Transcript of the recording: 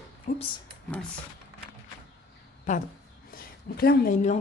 Oups, mince. Pardon. Donc là, on a une